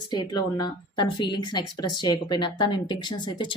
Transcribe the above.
స్టేట్లో ఉన్న తన ఫీలింగ్స్ని ఎక్స్ప్రెస్ చేయకపోయినా తన ఇంటెన్షన్స్ అయితే.